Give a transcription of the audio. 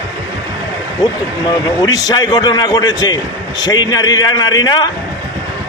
উড়িষ্যায় ঘটনা ঘটেছে, সেই নারীরা নারী না?